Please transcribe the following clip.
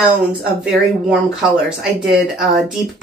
Of very warm colors. I did deep